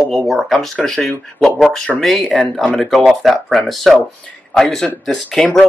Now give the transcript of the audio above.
will work. I'm just going to show you what works for me, and I'm going to go off that premise. So I use this Cambro